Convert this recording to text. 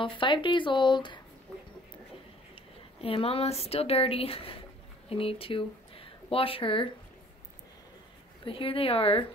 5 days old, and Mama's still dirty. I need to wash her. But here they are.